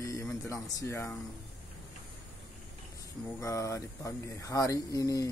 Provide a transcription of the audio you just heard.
Menjelang siang. Semoga di pagi hari ini.